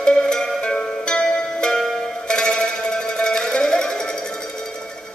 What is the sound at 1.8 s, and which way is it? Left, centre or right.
Music, centre.